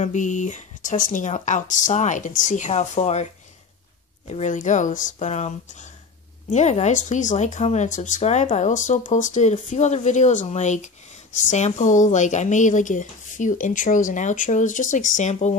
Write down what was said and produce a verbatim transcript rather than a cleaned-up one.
Be testing out outside and see how far it really goes. But um, yeah, guys, please like, comment, and subscribe. I also posted a few other videos on like sample, like I made like a few intros and outros, just like sample.